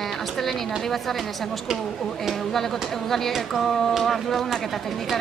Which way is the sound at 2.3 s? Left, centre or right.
Centre.